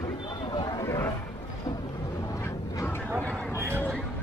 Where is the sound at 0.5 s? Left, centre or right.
Left.